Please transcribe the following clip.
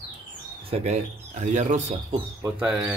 Esa que es Anilla rosa. Pues esta es.